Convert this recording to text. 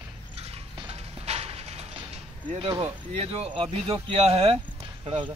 ये देखो, ये जो अभी जो किया है, खड़ा हो जा।